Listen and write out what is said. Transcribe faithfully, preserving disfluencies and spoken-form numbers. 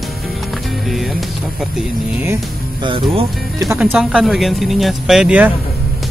Masukin seperti ini, baru kita kencangkan bagian sininya supaya dia.